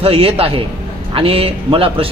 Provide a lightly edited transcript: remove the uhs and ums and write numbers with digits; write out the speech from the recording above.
येत आहे आणि मला.